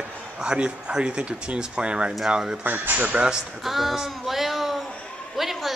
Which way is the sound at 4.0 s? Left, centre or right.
Centre.